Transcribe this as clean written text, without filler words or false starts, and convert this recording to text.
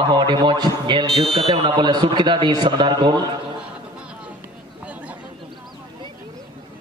ᱟᱹᱰᱤ ᱢᱚᱡᱽ ᱧᱮᱞ ᱡᱩᱛ ᱠᱟᱛᱮ ᱚᱱᱟ ᱵᱚᱞᱮ ᱥᱩᱴ ᱠᱮᱫᱟ, ᱟᱹᱰᱤ ᱥᱟᱱᱫᱟᱨ ᱜᱳᱞ।